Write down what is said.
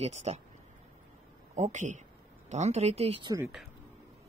Jetzt da. Okay, dann trete ich zurück.